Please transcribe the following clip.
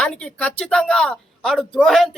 దానికి ఖచ్చితంగా ఆడు ద్రోహం.